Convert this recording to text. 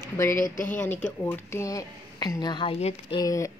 बड़े रहते हैं, यानी कि औरतें नहायत।